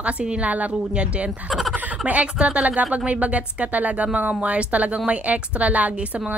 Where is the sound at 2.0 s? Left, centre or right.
Right.